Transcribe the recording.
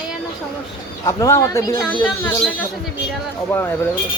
না সমস্যা। আপনারা আমার আমি জানতাম না আপনার কাছে যে বিড়াল আছে। অবাক অ্যাভেলেবল।